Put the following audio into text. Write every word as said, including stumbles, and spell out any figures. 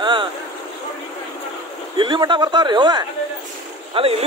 ಹಾ, ಇಲ್ಲಿ ಮಠ ಬರ್ತಾವ್ರಿ ಅವ. ಅಲ್ಲ, ಇಲ್ಲಿ.